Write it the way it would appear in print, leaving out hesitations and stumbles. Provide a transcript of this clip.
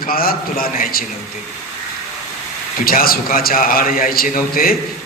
काळात तुला न्यायचे नव्हते, तुझ्या सुखाच्या आड यायचे नव्हते.